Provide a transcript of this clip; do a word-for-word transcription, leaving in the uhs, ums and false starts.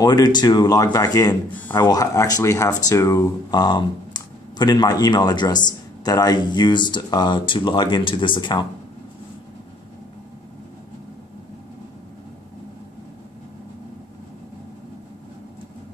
In order to log back in, I will ha- actually have to um, put in my email address that I used uh, to log into this account.